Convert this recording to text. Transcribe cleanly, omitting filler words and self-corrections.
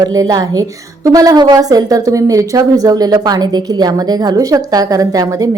वापरलेलं आहे. तुम्हाला हवं असेल तर तुम्ही मिरच्या भिजवलेलं पाणी देखील यामध्ये घालू शकता, कारण त्यामध्ये